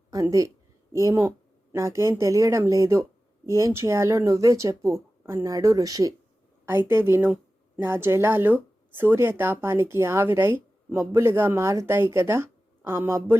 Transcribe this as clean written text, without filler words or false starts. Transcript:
అంది. ఏమో, నాకేం తెలియడం లేదు. ఏం చేయాలో నువ్వే చెప్పు అన్నాడు ఋషి. అయితే విను, నా జలాలు సూర్యతాపానికి ఆవిరై మబ్బులుగా మారుతాయి కదా. ఆ మబ్బులు.